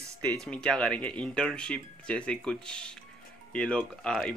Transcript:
Stage में क्या करेंगे, इंटर्नशिप जैसे कुछ ये लोग।